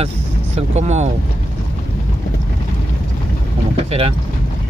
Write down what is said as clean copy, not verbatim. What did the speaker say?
Son como ¿qué será?